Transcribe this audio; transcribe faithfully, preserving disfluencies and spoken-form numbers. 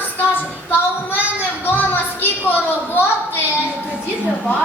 Скаже, та у мене вдома скільки роботи. Ну тоді давай.